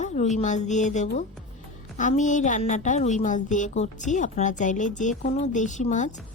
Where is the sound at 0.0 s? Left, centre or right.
Left.